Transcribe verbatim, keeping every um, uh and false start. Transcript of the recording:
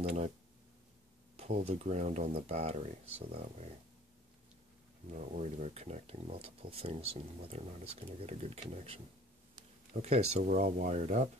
Then I pull the ground on the battery, so that way I'm not worried about connecting multiple things and whether or not it's gonna get a good connection. Okay, so we're all wired up.